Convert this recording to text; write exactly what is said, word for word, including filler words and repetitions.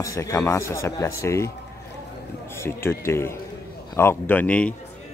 Ça commence à se placer. C'est tout est ordonné.